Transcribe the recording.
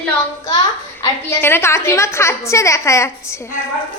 লঙ্কা আর পেঁয়াজ। এখানে কাকিমা খাচ্ছে দেখা যাচ্ছে।